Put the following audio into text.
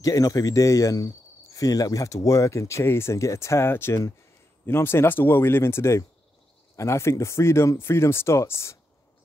Getting up every day and feeling like we have to work and chase and get attached, and you know what I'm saying? That's the world we live in today. And I think the freedom starts.